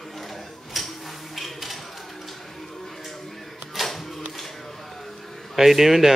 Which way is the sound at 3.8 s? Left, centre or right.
Centre.